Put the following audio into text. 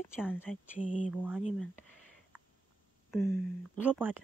살지 안 살지 뭐 아니면 물어봐야.